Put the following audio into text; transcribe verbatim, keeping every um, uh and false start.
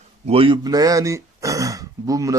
Ve yubneyani bu.